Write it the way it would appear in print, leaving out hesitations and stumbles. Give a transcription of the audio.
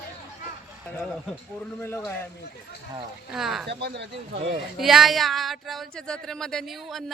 पौर्णिमेला आहे आम्ही इथे. हा, या या अट्रावलच्या जत्रेमध्ये न्यू.